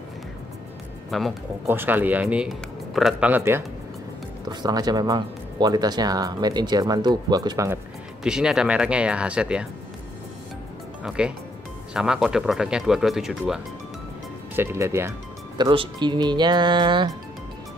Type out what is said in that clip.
Memang kokoh sekali ya, ini berat banget ya. Terus terang aja memang kualitasnya made in Jerman tuh bagus banget. Di sini ada mereknya ya, Hazet ya. Oke, sama kode produknya 2272. Bisa dilihat ya. Terus ininya.